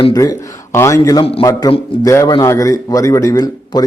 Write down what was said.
என்று ஆங்கிலம் மற்றும் தேவநாகரி வரிவடிவில்.